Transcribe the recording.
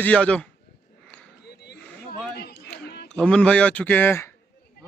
जी आ जाओ। अमन भाई आ चुके हैं।